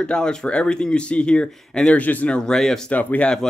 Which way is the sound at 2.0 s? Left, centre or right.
Left.